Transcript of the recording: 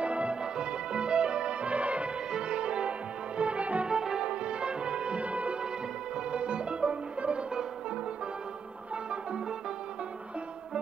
(no speech)